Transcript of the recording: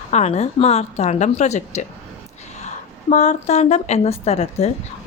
ആണ് മാർത്താണ്ഡം പ്രൊജക്റ്റ്. മാർത്താണ്ഡം എന്ന സ്ഥലത്ത്.